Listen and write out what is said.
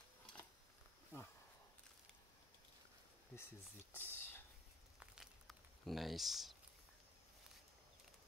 This is it. Nice.